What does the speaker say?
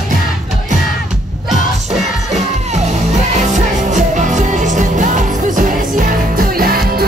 To świetnie! Trzeba przeżyć tę noc, by złyć jak to, jak to.